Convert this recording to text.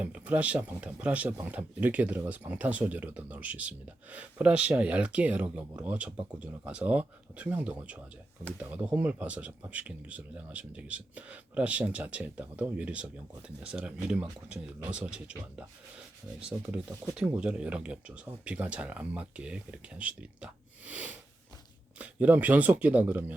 프라시아 방탄, 프라시아 방탄 이렇게 들어가서 방탄 소재로도 넣을 수 있습니다. 프라시아 얇게 여러 겹으로 접합 구조로 가서 투명도가 좋아져요. 거기다가도 홈을 파서 접합시키는 기술을 사용하시면 되겠습니다. 프라시안 자체에다가도 유리석영 코팅, 사람 유리막 코팅을 넣어서 제조한다. 그래서 그러다 코팅 구조를 여러 겹 줘서 비가 잘 안 맞게 그렇게 할 수도 있다. 이런 변속기다 그러면.